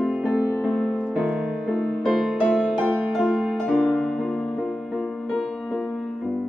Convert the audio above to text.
(no speech)